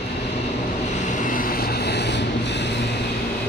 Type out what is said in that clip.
(no speech)